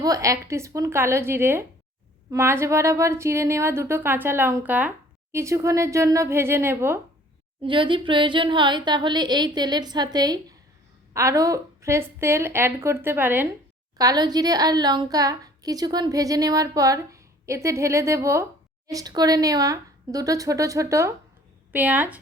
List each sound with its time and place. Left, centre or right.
0.0 s a woman's voice: centre
7.6 s a woman's voice: right